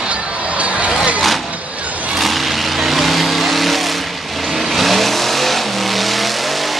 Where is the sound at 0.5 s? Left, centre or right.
Right.